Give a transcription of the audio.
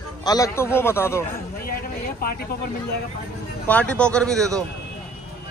अलग तो वो बता दो। नई आइटम ये पार्टी पॉपर मिल जाएगा। पार्टी पॉकर भी दे दो।